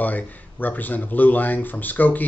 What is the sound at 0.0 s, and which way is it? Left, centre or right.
Speech, left.